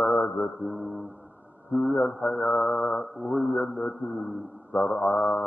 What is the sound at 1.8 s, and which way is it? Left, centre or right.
Mantra, left.